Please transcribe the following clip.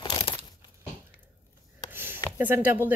Because I'm double